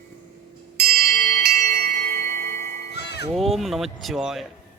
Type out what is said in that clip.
ஓம் நமச்சிவாய.